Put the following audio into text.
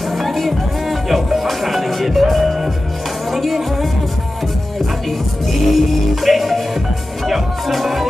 Yo, I'm trying to get high. I need some weed, man. Yo, somebody.